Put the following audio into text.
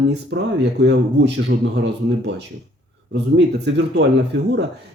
Справі, яку я в очі жодного разу не бачив. Розумієте, це віртуальна фігура.